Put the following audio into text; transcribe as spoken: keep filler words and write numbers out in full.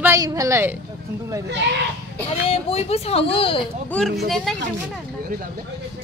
Bio फालाय। खुन्दुं लायबाय। आरे बयबो सावो, बोर बिनाय नागिरदोंमोन आरोना। ओरै लाबोलाय।